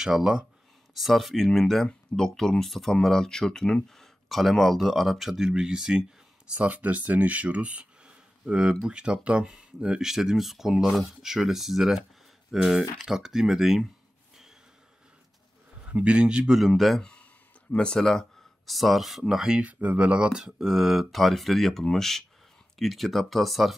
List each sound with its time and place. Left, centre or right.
0.0 s speech: centre
0.9 s speech: centre
4.0 s speech: centre
6.7 s speech: right; by 13.8 s centre
15.8 s a man's voice: right
16.5 s speech: centre
17.0 s a sound: left
18.7 s speech: centre
19.2 s speech: centre
19.6 s speech: right
20.3 s speech: centre